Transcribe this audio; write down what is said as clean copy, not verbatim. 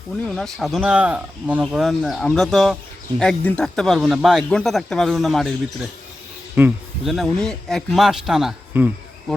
উনি ওনার সাধনা মনে করেন, আমরা তো একদিন থাকতে পারবো না বা এক ঘন্টা থাকতে পারবো না মাটির ভিতরে, বুঝলেন না? উনি এক মাস টানা।